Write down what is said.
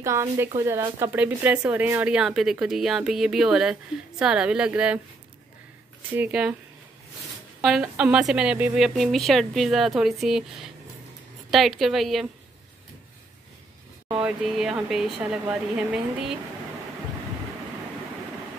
काम देखो ज़रा, कपड़े भी प्रेस हो रहे हैं और यहाँ पे देखो जी, यहाँ पे ये भी हो रहा है, सारा भी लग रहा है, ठीक है। और अम्मा से मैंने अभी भी अपनी शर्ट भी ज़रा थोड़ी सी टाइट करवाई है। और जी यहाँ पे ईशा लगवा रही है मेहंदी।